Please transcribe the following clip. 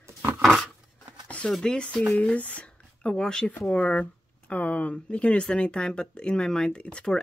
So this is a washi for, you can use it anytime, but in my mind it's for